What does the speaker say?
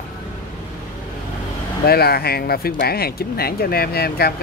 Đây là hàng là phiên bản hàng chính hãng cho anh em nha, em cam.